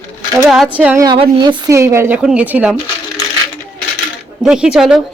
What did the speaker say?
তবে আছে, আমি আবার নিয়ে এসেছি এইবারে যখন গেছিলাম। দেখি চলো।